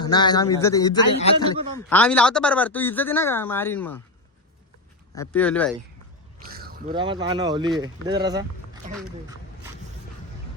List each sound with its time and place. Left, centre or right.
0.0 s speech: centre
1.9 s speech: centre
5.1 s speech: centre
6.5 s a sound: right
6.9 s speech: centre